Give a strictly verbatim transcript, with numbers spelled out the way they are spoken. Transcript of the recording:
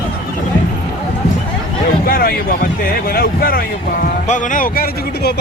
உட்கார வாங்கிப்பா, ஃபர்ஸ்ட் கொஞ்ச நேரம் உட்கார வாங்கிப்பா. பா, கொஞ்ச நேரம் உட்கார வச்சு கூட்டு போப்பா.